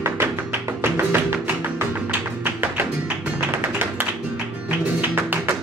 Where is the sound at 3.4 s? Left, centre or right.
Right.